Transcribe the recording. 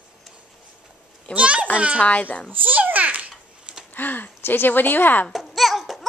And we have to untie them. JJ, what do you have?